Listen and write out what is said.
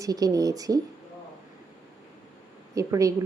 ছেঁকে নিয়েছি। এরপর এগুলো।